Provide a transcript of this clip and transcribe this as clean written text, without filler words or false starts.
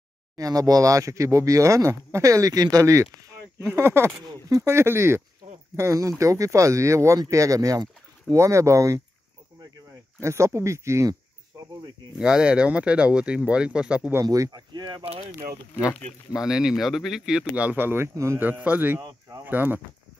Na bolacha aqui, bobeando. Olha ali quem tá ali. Olha ali. Não tem o que fazer, o homem pega mesmo. O homem é bom, hein? Como é que vem? É só pro biquinho. Só pro biquinho. Galera, é uma atrás da outra, hein? Bora encostar pro bambu, hein? Aqui é banana e mel do periquito. Banana e mel do periquito, o galo falou, hein? Não tem o que fazer, hein? Não, chama. Chama.